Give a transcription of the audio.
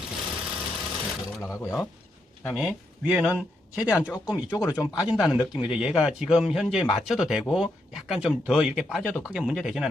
이쪽으로 올라가고요. 그 다음에 위에는 최대한 조금 이쪽으로 좀 빠진다는 느낌이죠. 얘가 지금 현재 맞춰도 되고 약간 좀 더 이렇게 빠져도 크게 문제 되지는.